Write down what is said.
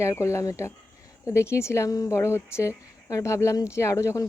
Share করলাম এটা। তো দেখিয়েছিলাম বড় হচ্ছে, আর ভাবলাম যে আরও যখন।